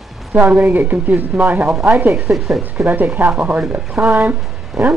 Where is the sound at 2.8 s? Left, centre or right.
Right.